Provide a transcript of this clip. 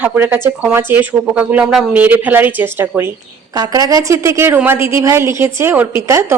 ঠাকুরের কাছে ক্ষমা চেয়ে শুয়োপোকাগুলো আমরা মেরে ফেলারই চেষ্টা করি। কাকড়াগাছি থেকে রুমা দিদিভাই লিখেছে, অর্পিতা।